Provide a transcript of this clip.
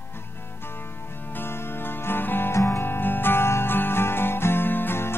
(no speech)